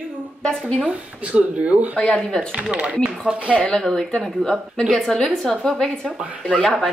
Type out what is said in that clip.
Hvad skal vi nu? Vi skal ud og løbe. Og jeg er lige ved at tude over det. Min krop kan allerede ikke, den har givet op. Men vi har taget løbetøjet på begge to. Eller jeg har bare.